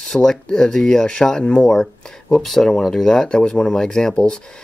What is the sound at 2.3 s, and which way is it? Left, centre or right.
Speech, centre.